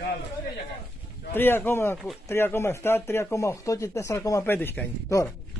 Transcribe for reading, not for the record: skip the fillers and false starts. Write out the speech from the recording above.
3,7, 3,8 και 4,5 έχει κάνει τώρα.